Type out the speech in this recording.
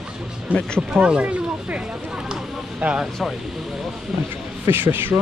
Metropolo. Sorry. Fish restaurant.